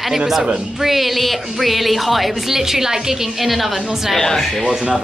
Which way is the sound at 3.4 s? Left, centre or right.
Centre.